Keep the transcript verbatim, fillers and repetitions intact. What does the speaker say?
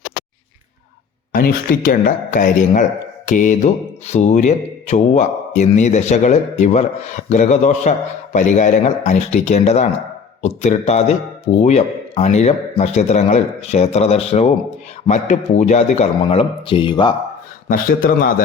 അനുഷ്ഠിക്കേണ്ട കാര്യങ്ങൾ: കേതു, സൂര്യൻ, ചൊവ്വ എന്നീ ദശകളിൽ ഇവർ ഗ്രഹദോഷ പരിഹാരങ്ങൾ അനുഷ്ഠിക്കേണ്ടതാണ്. ഉത്തിരട്ടാതി, പൂയം, അനിഴം നക്ഷത്രങ്ങളിൽ ക്ഷേത്രദർശനവും മറ്റു പൂജാതി കർമ്മങ്ങളും ചെയ്യുക. നക്ഷത്രനാഥൻ.